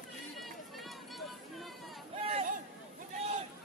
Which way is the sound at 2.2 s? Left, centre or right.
Right.